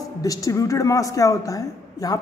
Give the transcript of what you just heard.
Distributed मास क्या होता है? यहाँ।